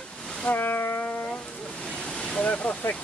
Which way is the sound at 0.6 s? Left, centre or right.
Left.